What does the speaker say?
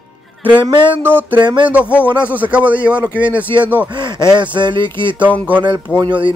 Tremendo, tremendo fogonazo se acaba de llevar lo que viene siendo ese Lickitung con el puño.